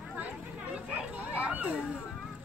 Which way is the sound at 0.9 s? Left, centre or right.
Right.